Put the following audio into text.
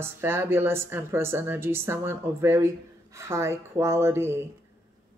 Fabulous Empress energy, someone of very high quality.